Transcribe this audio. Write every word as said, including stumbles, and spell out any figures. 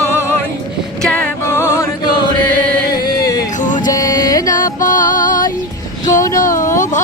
কেমন করে খুঁজে না পাই কোনো।